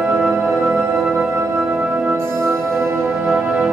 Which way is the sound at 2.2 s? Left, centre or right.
Right.